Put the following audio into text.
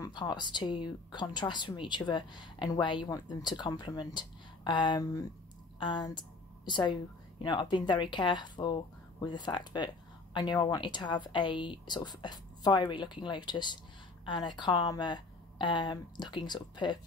Parts to contrast from each other and where you want them to complement. And so, you know, I've been very careful with the fact that I knew I wanted to have a sort of a fiery looking lotus and a calmer looking sort of